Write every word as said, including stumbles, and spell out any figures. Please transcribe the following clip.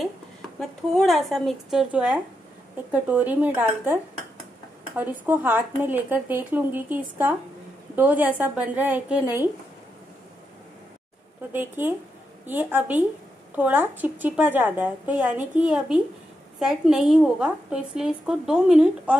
मैं थोड़ा सा मिक्सचर जो है एक कटोरी में डालकर और इसको हाथ में लेकर देख लूंगी कि इसका डो जैसा बन रहा है कि नहीं। तो देखिए ये अभी थोड़ा चिपचिपा ज़्यादा है, तो यानी कि ये अभी सेट नहीं होगा, तो इसलिए इसको दो मिनट और।